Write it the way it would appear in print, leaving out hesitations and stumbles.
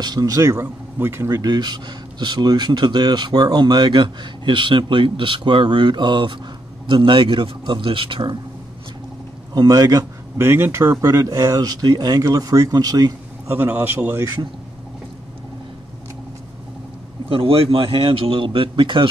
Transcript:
Than 0. We can reduce the solution to this, where omega is simply the square root of the negative of this term. Omega being interpreted as the angular frequency of an oscillation. I'm going to wave my hands a little bit because